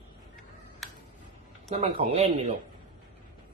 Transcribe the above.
นั่นมันของเล่นนี่ลูก